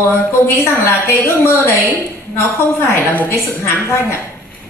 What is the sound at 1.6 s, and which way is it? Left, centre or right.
A woman's voice, left.